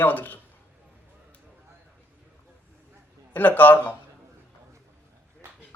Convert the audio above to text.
வந்துட்டு இருக்கு? என்ன காரணம்?